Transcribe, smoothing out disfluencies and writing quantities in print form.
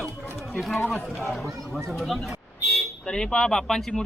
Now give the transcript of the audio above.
तर हे पहा बाप्पांची मूर्ती.